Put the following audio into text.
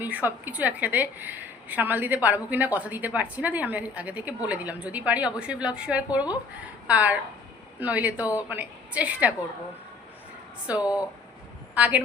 সব কিছু একসাথে সামাল দিতে পারবো কি না কথা দিতে পারছি না, তাই আমি আগে থেকে বলে দিলাম। যদি পারি অবশ্যই ব্লগ শেয়ার করব, আর নইলে তো মানে চেষ্টা করব। সো আগের।